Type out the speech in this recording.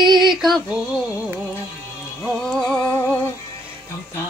Кого?